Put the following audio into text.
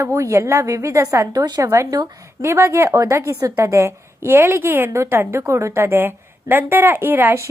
ಎಲ್ಲ ವಿವಿಧ ಸಂತೋಷವನ್ನು ನಿಮಗೆ ಒದಗಿಸುತ್ತದೆ, ಏಳಿಗೆಯನ್ನು ತಂದುಕೊಡುತ್ತದೆ. ನಂತರ ಈ ರಾಶಿ.